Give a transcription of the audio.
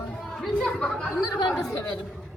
Bunları ben de severim.